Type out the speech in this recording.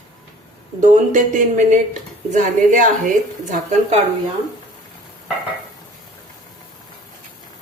2 ते 3 मिनिट झालेले आहेत, झाकण काढूया.